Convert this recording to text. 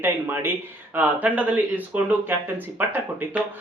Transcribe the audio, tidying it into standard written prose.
Retain ಮಾಡಿ ತಂಡದಲ್ಲಿ ಇಳಿಸ್ಕೊಂಡು captaincy ಪಟ್ಟ ಕೊಟ್ಟಿತ್ತು.